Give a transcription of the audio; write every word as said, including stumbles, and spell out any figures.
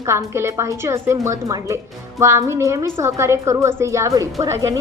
काम केले पाहिजे असे मत मांडले व आम्ही नेहमी सहकार्य करू असे यावेळी पराग यांनी.